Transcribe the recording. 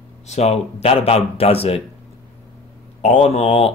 So that about does it. All in all,